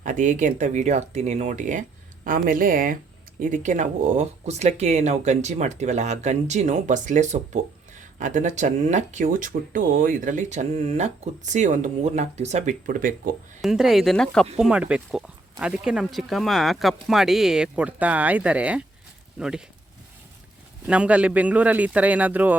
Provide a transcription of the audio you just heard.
ಅದು ಹೇಗೆ ಅಂತ ವೀಡಿಯೋ ಹಾಕ್ತೀನಿ ನೋಡಿ. ಆಮೇಲೆ ಇದಕ್ಕೆ ನಾವು ಕುಸ್ಲಕ್ಕಿ ನಾವು ಗಂಜಿ ಮಾಡ್ತೀವಲ್ಲ, ಆ ಗಂಜಿನೂ ಬಸಳೆ ಸೊಪ್ಪು ಅದನ್ನು ಚೆನ್ನಾಗಿ ಕಿವುಚ್ಬಿಟ್ಟು ಇದರಲ್ಲಿ ಚೆನ್ನಾಗಿ ಕುದಿಸಿ ಒಂದು 3-4 ದಿವಸ ಬಿಟ್ಬಿಡಬೇಕು. ಅಂದರೆ ಇದನ್ನು ಕಪ್ಪು ಮಾಡಬೇಕು. ಅದಕ್ಕೆ ನಮ್ಮ ಚಿಕ್ಕಮ್ಮ ಕಪ್ಪು ಮಾಡಿ ಕೊಡ್ತಾ ಇದ್ದಾರೆ ನೋಡಿ. ನಮಗಲ್ಲಿ ಬೆಂಗಳೂರಲ್ಲಿ ಈ ಥರ ಏನಾದರೂ.